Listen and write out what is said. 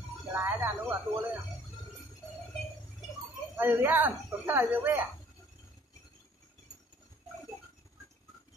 កន្លែងអានោះអាទួលើហើយវាកុំធ្វើឲ្យវា។